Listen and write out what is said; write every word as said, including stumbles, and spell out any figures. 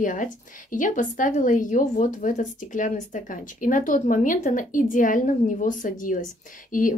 Я поставила ее вот в этот стеклянный стаканчик. И на тот момент она идеально в него садилась. И